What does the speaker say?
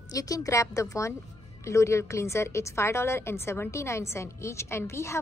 You can grab the one L'Oreal cleanser. It's $5.79 each, and we have